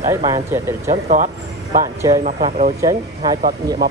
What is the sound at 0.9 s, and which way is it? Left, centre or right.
Speech, right.